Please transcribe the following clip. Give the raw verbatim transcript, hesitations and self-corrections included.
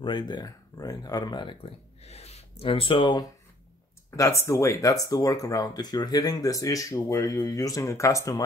Right there, right, automatically. And so that's the way, that's the workaround. If you're hitting this issue where you're using a custom